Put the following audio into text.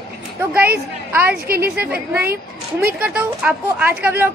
तो गाइज आज के लिए सिर्फ इतना ही। उम्मीद करता हूँ आपको आज का व्लॉग।